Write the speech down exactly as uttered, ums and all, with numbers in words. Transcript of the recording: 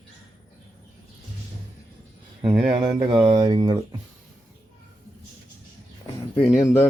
അങ്ങനെയാണ് അതിന്റെ കാര്യങ്ങൾ. അപ്പം ഇനി എന്താ?